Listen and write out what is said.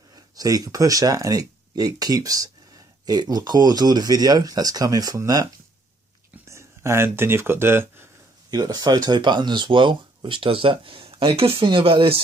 So you can push that and it records all the video that's coming from that. And then you've got the photo button as well, which does that. And a good thing about this